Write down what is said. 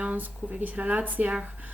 Związku, w jakichś relacjach.